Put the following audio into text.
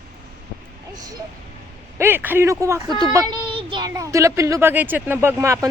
ए, खाली नको वाकू तू, बघ. तुला पिल्लू बघायचेत ना, बघ मग आपण.